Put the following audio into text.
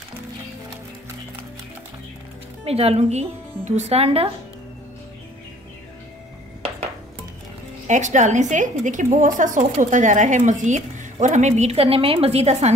मैं डालूंगी दूसरा अंडा। एग्स डालने से देखिए बहुत सा सॉफ्ट होता जा रहा है मज़ीद, और हमें बीट करने में मज़ीद आसानी।